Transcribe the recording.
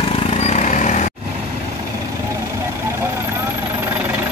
(no speech)